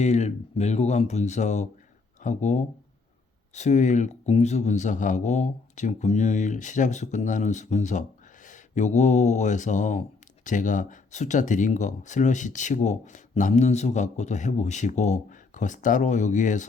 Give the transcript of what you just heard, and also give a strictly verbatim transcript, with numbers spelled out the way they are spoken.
멸구간 분석하고 수요일 궁수 분석하고 지금 금요일 시작수 끝나는 수 분석, 요거에서 제가 숫자 드린 거 슬래시 치고 남는 수 갖고도 해보시고 그것 따로 여기에서.